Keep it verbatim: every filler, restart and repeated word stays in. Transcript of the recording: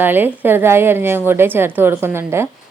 ചെറുതായി അരിഞ്ഞതും കൂടെ ചേർത്ത് കൊടുക്കുന്നുണ്ട്.